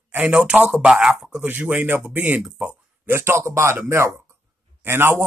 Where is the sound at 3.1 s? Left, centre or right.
Right.